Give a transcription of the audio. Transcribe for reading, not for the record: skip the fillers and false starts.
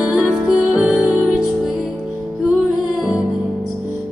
Have courage with your habits.